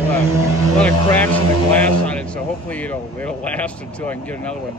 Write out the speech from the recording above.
A lot of cracks in the glass on it, so hopefully it'll last until I can get another one.